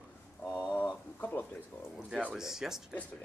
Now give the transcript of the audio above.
A couple of days ago. That was yesterday.